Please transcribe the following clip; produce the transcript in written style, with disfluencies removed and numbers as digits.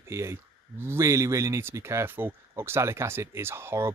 Really, really need to be careful. Oxalic acid is horrible.